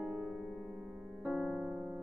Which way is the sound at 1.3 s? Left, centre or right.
Centre.